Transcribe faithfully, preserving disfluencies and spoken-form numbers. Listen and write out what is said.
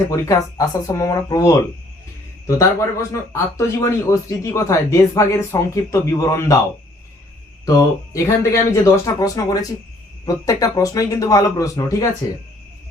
পরীক্ষা আসার সম্ভাবনা প্রবল। তো তারপরে প্রশ্ন, আত্মজীবনী ও স্মৃতিকথায় দেশভাগের সংক্ষিপ্ত বিবরণ দাও। তো এখান থেকে আমি যে দশটা প্রশ্ন করেছি, প্রত্যেকটা প্রশ্নই কিন্তু ভালো প্রশ্ন, ঠিক আছে?